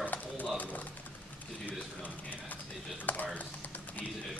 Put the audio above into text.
A whole lot of work to do this for non-KMS. It just requires these additional.